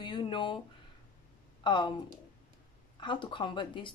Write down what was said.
You know how to convert this?